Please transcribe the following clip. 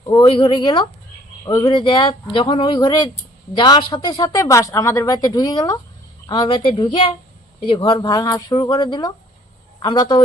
ওই ঘরে গেল, ওই ঘরে যা, যখন ওই ঘরে যাওয়ার সাথে সাথে বাস আমাদের বাড়িতে ঢুকে গেল। আমার বাড়িতে ঢুকে এই যে ঘর ভাঙা শুরু করে দিল। আমরা তো।